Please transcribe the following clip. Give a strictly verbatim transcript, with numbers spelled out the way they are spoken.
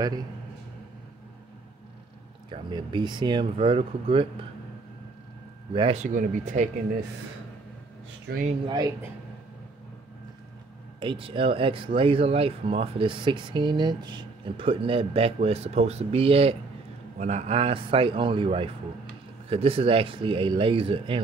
Ready? Got me a B C M vertical grip. We're actually gonna be taking this Streamlight H L X laser light from off of this sixteen inch and putting that back where it's supposed to be at on our iron sight only rifle, because this is actually a laser and